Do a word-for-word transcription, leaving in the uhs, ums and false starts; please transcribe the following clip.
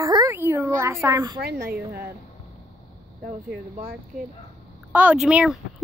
Hurt you last time. Friend that you had. That was here, the black kid. Oh, Jameer.